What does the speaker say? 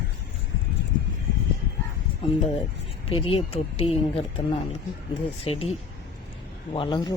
அந்த பெரிய தொட்டிங்கிறதுனால இந்த செடி வளரும்.